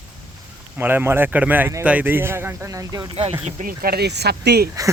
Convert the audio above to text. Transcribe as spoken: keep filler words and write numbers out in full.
ಮಳೆ ಮಳೆ ಕಡಿಮೆ ಆಗ್ತಾ ಇದೆ. ಗಂಟ ನಂದಿ ಇಬ್ಬನಿ ಕಡ್ದಿ ಸತ್ತಿ.